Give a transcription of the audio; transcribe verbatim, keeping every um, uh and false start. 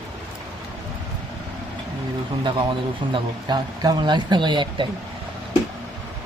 এই রসুন দেখো, আমাদের রসুন দেখো কেমন লাগছে দেখো, এই একটাই।